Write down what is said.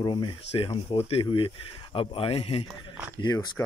में से हम होते हुए अब आए हैं। ये उसका।